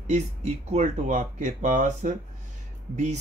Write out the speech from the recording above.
Is equal to आपके पास B।